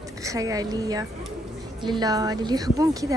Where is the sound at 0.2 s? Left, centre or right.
Centre.